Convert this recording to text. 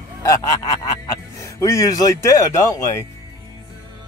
We usually do, don't we?